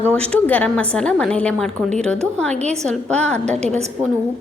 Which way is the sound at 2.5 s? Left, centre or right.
Right.